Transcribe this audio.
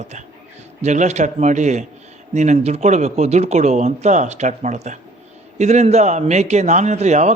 ಜಗಳ ಸ್ಟಾರ್ಟ್ ಮಾಡಿ, ನೀನು ನಂಗೆ ದುಡ್ಡು ಕೊಡಬೇಕು, ದುಡ್ಡು ಕೊಡು ಅಂತ ಸ್ಟಾರ್ಟ್ ಮಾಡುತ್ತೆ. ಇದರಿಂದ ಮೇಕೆ, ನಾನು ನಿನ್ನ ಹತ್ರ ಯಾವಾಗ.